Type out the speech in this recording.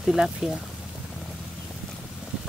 Tilapia.